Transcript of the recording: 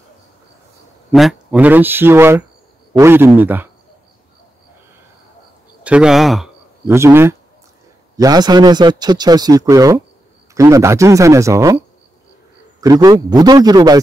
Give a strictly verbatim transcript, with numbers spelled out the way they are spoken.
네, 오늘은 시월 오일입니다. 제가 요즘에 야산에서 채취할 수 있고요. 그러니까 낮은 산에서, 그리고 무더기로